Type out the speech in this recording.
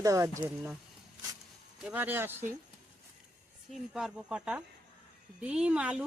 দেওয়ার জন্য। এবারে আসি সিম পারবো কটা, ডিম আলু।